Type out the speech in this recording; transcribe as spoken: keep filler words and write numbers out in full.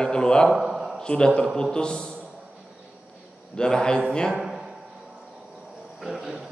Keluar sudah terputus darah haidnya.